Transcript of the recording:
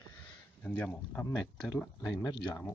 Andiamo a metterla, la immergiamo.